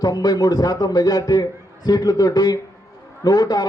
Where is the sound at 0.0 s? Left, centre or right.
Left.